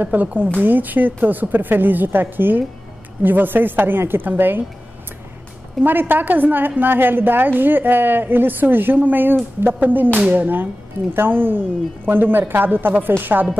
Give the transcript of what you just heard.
Pelo convite, estou super feliz de estar aqui, de vocês estarem aqui também. O Maritacas, na realidade, ele surgiu no meio da pandemia, né? Então, quando o mercado estava fechado